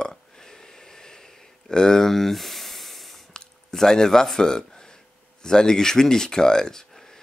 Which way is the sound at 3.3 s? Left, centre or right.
Centre.